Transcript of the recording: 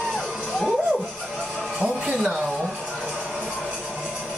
Ooh. Okay now.